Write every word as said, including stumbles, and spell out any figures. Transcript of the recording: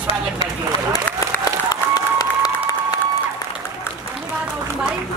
स्वागत। धन्यवाद अर्जुन भाइ।